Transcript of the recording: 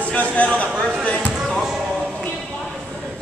Discussed that on the first day.